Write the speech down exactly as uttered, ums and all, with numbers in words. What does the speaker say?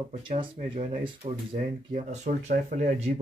पचास में जो है ना इसको डिज़ाइन किया। असॉल्ट राइफल है, जी।